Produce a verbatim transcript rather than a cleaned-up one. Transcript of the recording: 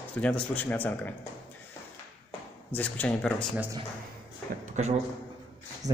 Студенты с лучшими оценками. За исключением первого семестра. Я покажу.